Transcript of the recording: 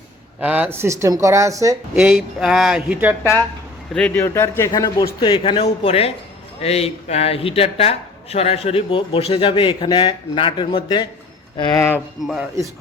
System করা আছে। এই হিটারটা রেডিয়েটর যেখানে বসতো এখানে উপরে এই হিটারটা সরাসরি বসে যাবে এখানে নাটের মধ্যে।